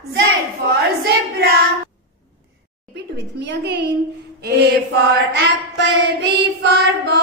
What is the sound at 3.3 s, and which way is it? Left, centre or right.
Female singing, right.